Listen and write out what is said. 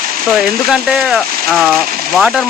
So ఎందుకంటే water.